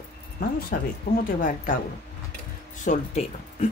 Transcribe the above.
Vamos a ver cómo te va el Tauro soltero.